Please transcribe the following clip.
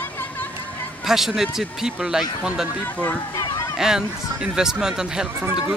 Passionate people like Rwandan people and investment and help from the